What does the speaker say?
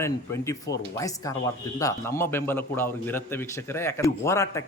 24 voice ಕಾರವಾರದಿಂದ ನಮ್ಮ ಬೆಂಬಲ ಕೂಡ ಅವ್ರಿಗೆ ಇರುತ್ತೆ ವೀಕ್ಷಕರೇ. ಯಾಕಂದ್ರೆ ಈ ಹೋರಾಟಕ್ಕೆ.